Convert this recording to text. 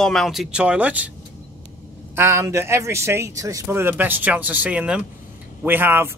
Mounted toilet, and every seat, this is probably the best chance of seeing them, we have